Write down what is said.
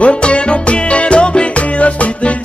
Porque no quiero vida sin ti.